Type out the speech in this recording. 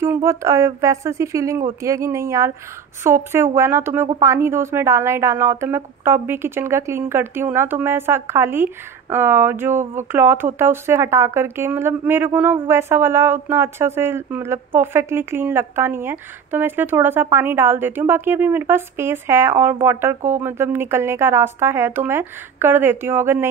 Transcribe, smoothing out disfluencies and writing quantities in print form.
क्यों बहुत वैसा सी फीलिंग होती है कि नहीं यार सोप से हुआ है ना तो मेरे को पानी तो उसमें डालना ही डालना होता है। मैं कुकटॉप भी किचन का क्लीन करती हूँ ना तो मैं ऐसा खाली जो क्लॉथ होता है उससे हटा करके, मतलब मेरे को ना वैसा वाला उतना अच्छा से मतलब परफेक्टली क्लीन लगता नहीं है, तो मैं इसलिए थोड़ा सा पानी डाल देती हूँ। बाकी अभी मेरे पास स्पेस है और वाटर को मतलब निकलने का रास्ता है तो मैं कर देती हूँ, अगर नहीं।